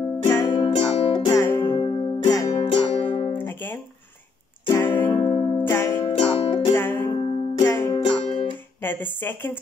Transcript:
Down, up, down, down, up. Again. Down, down, up, down, down, up. Now the second